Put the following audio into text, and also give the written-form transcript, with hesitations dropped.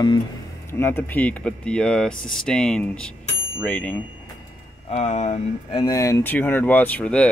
Not the peak, but the sustained rating. And then 200 watts for this.